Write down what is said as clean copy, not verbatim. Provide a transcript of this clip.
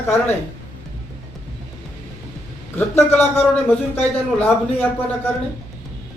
કારણે, રત્ન કલાકારોને મજૂર કાયદાનો લાભ નહીં આપવાના કારણે.